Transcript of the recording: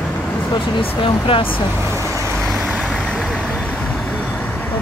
Stworzyli swoją prasę.